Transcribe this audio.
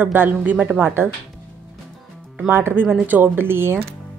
अब डालूंगी मैं टमाटर। टमाटर भी मैंने चॉप्ड लिए हैं।